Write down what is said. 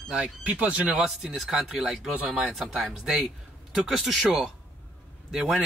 Like, people's generosity in this country, like, blows my mind sometimes. They took us to shore. They went.